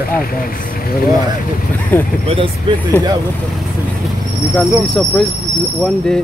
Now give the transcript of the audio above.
Ah, guys, very nice. But I spent a year working. You can be surprised one day.